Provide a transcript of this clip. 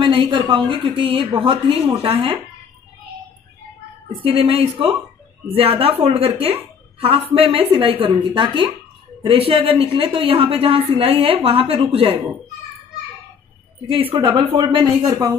मैं नहीं कर पाऊंगी क्योंकि ये बहुत ही मोटा है। इसके लिए मैं इसको ज़्यादा फोल्ड करके हाफ में मैं सिलाई करूंगी ताकि रेशे अगर निकले तो यहाँ पे जहाँ सिलाई है वहाँ पे रुक जाए वो, क्योंकि इसको डबल फोल्ड में नहीं कर पाऊंगी।